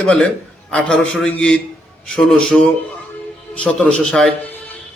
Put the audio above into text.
পারলেন 1800 রিঙ্গিত, 1600, 1760।